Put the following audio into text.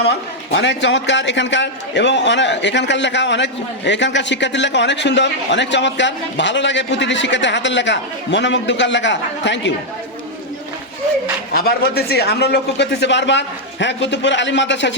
অনেক চমৎকার এখানকার এবং এখানকার লেখা অনেক, এখানকার শিক্ষার্থীর লেখা অনেক সুন্দর, অনেক চমৎকার, ভালো লাগে প্রতিটি শিক্ষার্থীর হাতের লেখা, মনোমুগ্ধকর লেখা। Thank you. আবার বলতেছি, আমরা লক্ষ্য করতেছি বারবার, হ্যাঁ, কুতুবপুর আলী মাদ্রাসা।